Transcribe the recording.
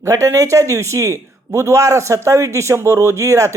घटनेच्या दिवशी बुधवार 27 डिसेंबर रोजी रात्री.